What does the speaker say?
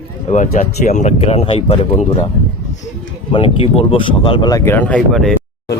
এবার যাচ্ছি আমরা গ্র্যান্ড হাইপারে বন্ধুরা। মানে কি বলবো, সকালবেলা গ্র্যান্ড হাইপারে।